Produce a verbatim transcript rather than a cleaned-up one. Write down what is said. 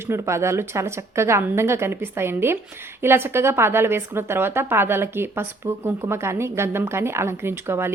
కృష్ణుడి పాదాలు చాలా చక్కగా అందంగా కనిపిస్తాయండి. ఇలా చక్కగా పాదాలు వేసుకున్న తర్వాత పాదాలకి పసుపు, కుంకుమ కానీ గంధం కానీ అలంకరించుకోవాలి.